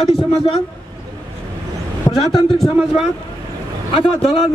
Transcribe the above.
समाजवाद, प्रजातान्त्रिक समाजवाद अथवा दलाल।